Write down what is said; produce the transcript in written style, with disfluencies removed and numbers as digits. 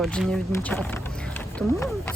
Народження відмічати. Тому.